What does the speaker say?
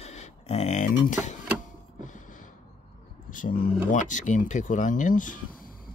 And some white skin pickled onions.